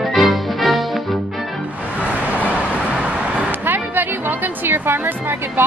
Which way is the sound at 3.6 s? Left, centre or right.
Right.